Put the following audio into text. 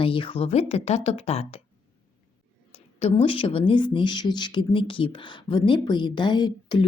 Їх ловити та топтати, тому що вони знищують шкідників, вони поїдають тлю.